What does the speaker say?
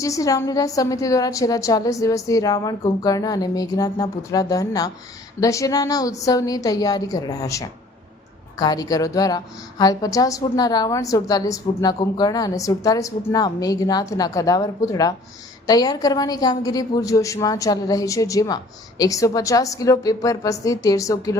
શ્રી રામલીલા સમિતિ દ્વારા છેલ્લા 40 દિવસથી રાવણ, કુંભકર્ણ અને મેઘનાથના પુતળા દહનના દશેરાના ઉત્સવની તૈયારી કરી રહ્યા છે. કારીગરો દ્વારા હાલ 50 ફૂટના રાવણ, 47 ફૂટના કુંભકર્ણ અને 47 ફૂટના મેઘનાથના કદાવર પૂતળા તૈયાર કરવાની કામગીરી પૂરજોશમાં ચાલી રહી છે, જેમાં 150 કિલો પેપર પસ્તી, 1300 કિલો.